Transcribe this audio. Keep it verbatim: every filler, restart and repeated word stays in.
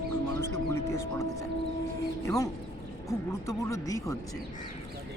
মানুষকে ভুল ইতিহাস পড়াতে চায়। এবং খুব গুরুত্বপূর্ণ দিক হচ্ছে।